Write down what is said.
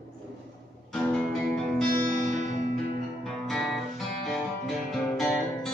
(no speech)